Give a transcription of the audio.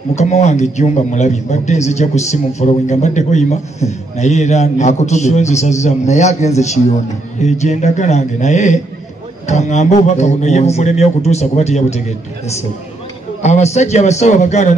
Mukama wange Jjumba mulabye, mbadde nzija ku ssimu following, mbadde Hoima, naye era sonzisazzamu. Naye agenze Kiyona. Gye ndaga nange, naye kaŋŋambe obubaka buno ye bumulemye okutuusa kuba teyabutegedde. Abasajja abasawo abagaana.